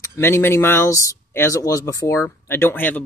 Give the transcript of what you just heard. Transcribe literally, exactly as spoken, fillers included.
many, many miles as it was before. I don't have a